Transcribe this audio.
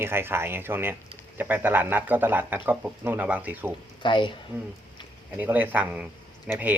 มีใครขายไงช่วงเนี้ย จะไปตลาดนัดก็ตลาดนัดก็นู่นนะบางสีสูบ ไกล อันนี้ก็เลยสั่งในเพจ